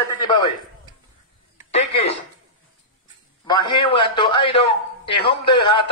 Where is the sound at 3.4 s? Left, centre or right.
Centre.